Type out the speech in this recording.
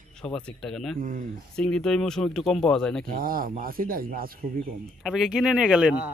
5.25 টাকা না? চিংড়ি তো এই মৌসুমে একটু কম পাওয়া যায় নাকি? হ্যাঁ, মাছই নাই, মাছ খুবই কম। আপনি কি কিনে নিয়ে গেলেন?